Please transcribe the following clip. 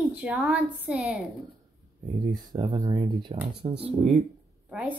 Johnson. 87 Randy Johnson. Sweet. Bryce.